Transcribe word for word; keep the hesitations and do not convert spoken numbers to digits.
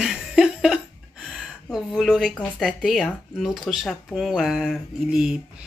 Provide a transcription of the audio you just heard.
Vous l'aurez constaté, hein, notre chapon, euh, il est